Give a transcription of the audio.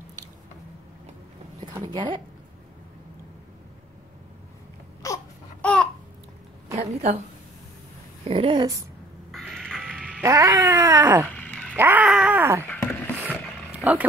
To come and get it? Yeah, me though. Here it is. Ah! Ah! Okay.